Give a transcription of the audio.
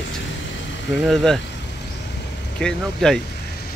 For another kitten update.